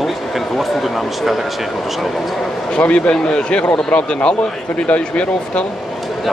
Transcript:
Ik ben woordvoerder namens Veiligheidsregio Gelderland. We staan hier bij een zeer grote brand in Halle. Kunt u daar iets meer over vertellen? Ja,